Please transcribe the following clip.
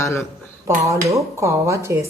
పాలు కోవా చేసి.